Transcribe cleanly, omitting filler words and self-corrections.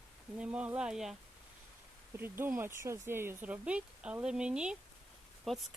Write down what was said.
Не могла я придумати, що з нею зробити, але мені.